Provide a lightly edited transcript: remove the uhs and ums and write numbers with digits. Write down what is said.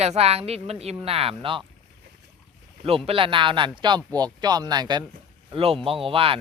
กะซ่างดินมันอิ่มน้ำเนาะ ล้มไประนาวนั่น จอมปลวกจอมนั่นก็ล้มเมื่อวาน